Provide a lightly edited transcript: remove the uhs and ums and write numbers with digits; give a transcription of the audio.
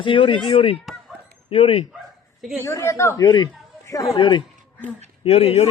Si Yuri, si Yuri. Yuri. Sige, Yuri ito. Yuri. Yuri. Yuri, Yuri.